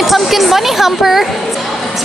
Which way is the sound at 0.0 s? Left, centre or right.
Centre.